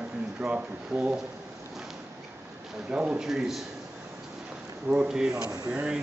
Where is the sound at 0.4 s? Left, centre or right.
Centre.